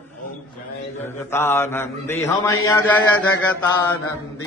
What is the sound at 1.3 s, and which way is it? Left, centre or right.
Mantra, centre.